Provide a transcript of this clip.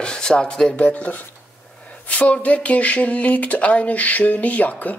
Sagte der Bettler, vor der Kirche liegt eine schöne Jacke.